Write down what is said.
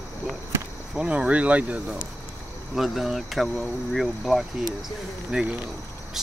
But Phone don't really like that though. Lil Don Kevo, we real blockheads. Nigga.